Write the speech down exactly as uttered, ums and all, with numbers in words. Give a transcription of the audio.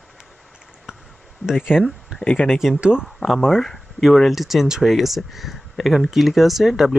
দেখেন এখানে কিন্তু আমার ইউআরএলটি চেঞ্জ হয়ে গেছে। এখানে কি লেখা আছে?